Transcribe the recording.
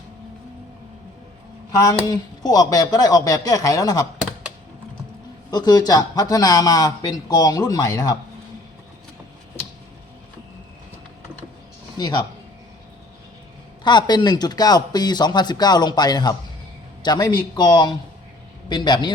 ทางผู้ออกแบบก็ได้ออกแบบแก้ไขแล้วนะครับ ก็คือจะพัฒนามาเป็นกองรุ่นใหม่นะครับ นี่ครับ ถ้าเป็น 1.9 ปี 2019 ลงไปนะครับ จะไม่มีกองเป็นแบบนี้